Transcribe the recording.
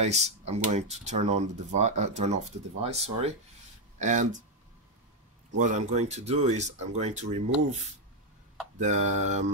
I'm going to turn on the device, turn off the device, sorry. And what I'm going to do is I'm going to remove the